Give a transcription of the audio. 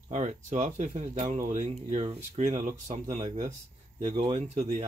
Alright, so after you finish downloading, your screen will look something like this. You go into the